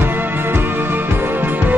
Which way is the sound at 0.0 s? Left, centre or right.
Right.